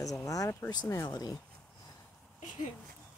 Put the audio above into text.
Has a lot of personality.